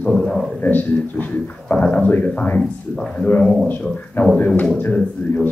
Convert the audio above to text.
做不到的，但是就是把它当做一个发语词吧。很多人问我说，那我对我这个字有